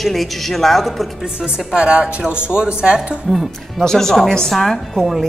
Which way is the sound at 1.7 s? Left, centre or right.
Right.